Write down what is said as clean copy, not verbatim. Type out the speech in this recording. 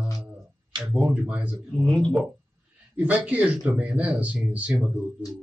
É bom demais aquilo. Muito bom. E vai queijo também, né? Assim, em cima do.